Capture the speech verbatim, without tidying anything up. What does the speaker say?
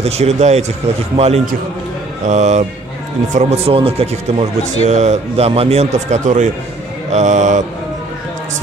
Это череда этих таких маленьких э, информационных каких-то, может быть, э, да, моментов, которые э,